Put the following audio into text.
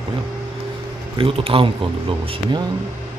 고요. 그리고 또 다음 거 눌러보시면.